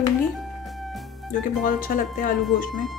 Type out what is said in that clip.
जो कि बहुत अच्छा लगता है आलू गोश्त में।